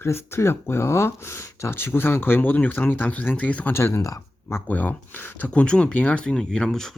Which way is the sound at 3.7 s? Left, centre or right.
Left.